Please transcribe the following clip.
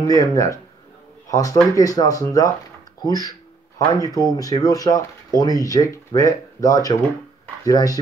Yemler. Hastalık esnasında kuş hangi tohumu seviyorsa onu yiyecek ve daha çabuk dirençli.